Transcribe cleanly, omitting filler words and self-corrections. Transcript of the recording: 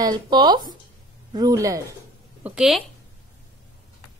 Help of ruler. Okay.